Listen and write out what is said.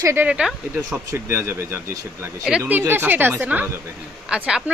শেডের এটা? এটা সব শেড দেওয়া যাবে, যার যে শেড লাগে সেটা অনুযায়ী এটা তিনটা shade আছে না? কাস্টমাইজ করা যাবে। হ্যাঁ। আচ্ছা, আপনার।